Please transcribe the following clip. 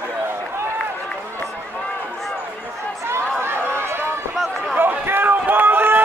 Go get him, Worthy!